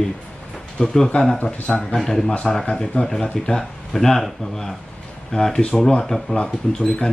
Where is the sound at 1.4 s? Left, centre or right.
Left.